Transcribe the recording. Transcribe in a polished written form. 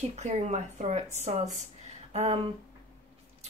Keep clearing my throat, soz.